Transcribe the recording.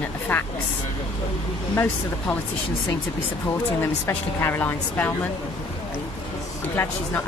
At the facts, most of the politicians seem to be supporting them, especially Caroline Spelman. I'm glad she's not